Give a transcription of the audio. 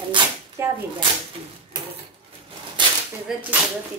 क्या भेजा है इसमें? सीजर की जरूरत।